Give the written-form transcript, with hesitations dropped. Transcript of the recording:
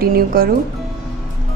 કરું.